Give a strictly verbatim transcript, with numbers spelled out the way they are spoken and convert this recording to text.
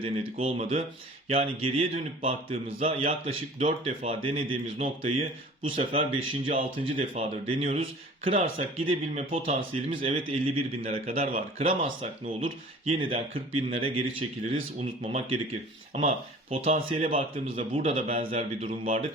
Denedik, olmadı. Yani geriye dönüp baktığımızda yaklaşık dört defa denediğimiz noktayı bu sefer beşinci altıncı defadır deniyoruz. Kırarsak gidebilme potansiyelimiz evet elli bir binlere kadar var. Kıramazsak ne olur? Yeniden kırk binlere geri çekiliriz. Unutmamak gerekir. Ama potansiyele baktığımızda burada da benzer bir durum vardı.